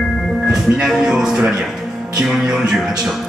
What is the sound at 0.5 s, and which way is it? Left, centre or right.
Speech, centre.